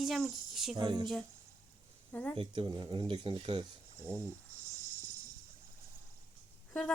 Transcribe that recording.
Diyeceğim iki kişi Hayır. kalınca. Neden? Bekle beni. Önündekine dikkat et. Oğlum. Hırda.